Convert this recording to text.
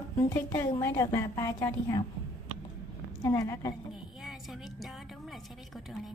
Thứ tư mới được là ba cho đi học. Nên là rất là nghĩ xe buýt đó đúng là xe buýt của trường.